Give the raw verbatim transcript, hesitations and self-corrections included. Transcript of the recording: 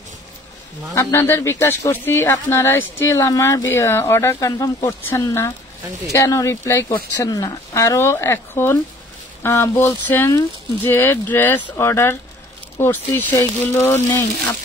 আপনাদের বিকাশ করছি, আপনারা স্টিল আমার অর্ডার কনফার্ম করছেন না, কেন রিপ্লাই করছেন না? আরো এখন বলছেন যে ড্রেস অর্ডার করছি সেইগুলো নেই।